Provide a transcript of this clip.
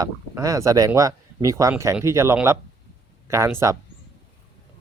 แสดงว่ามีความแข็งที่จะรองรับ การสับ